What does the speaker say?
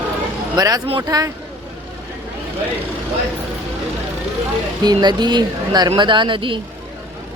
बराच मोठा आहे. ही नदी नर्मदा नदी.